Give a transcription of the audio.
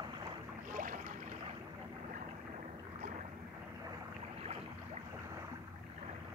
(no speech)